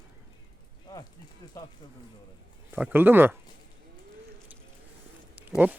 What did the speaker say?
Ah gitti, taktırdım oraya. Takıldı mı? Hop.